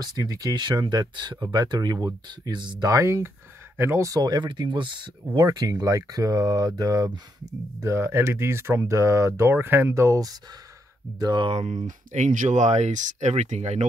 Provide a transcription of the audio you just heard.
Indication that a battery is dying, and also everything was working, like the LEDs from the door handles, the angel eyes, everything. I